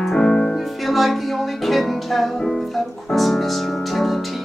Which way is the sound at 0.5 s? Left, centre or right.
Centre.